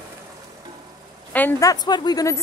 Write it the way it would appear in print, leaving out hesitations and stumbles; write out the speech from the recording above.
And that's what we're gonna